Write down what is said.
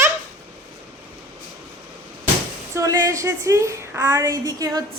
চলে এসেছি। আর এইদিকে হচ্ছে।